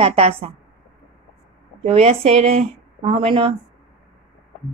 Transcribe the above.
La taza. Yo voy a hacer más o menos.